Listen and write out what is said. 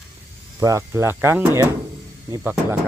Bak belakang ya. Ini bak belakang.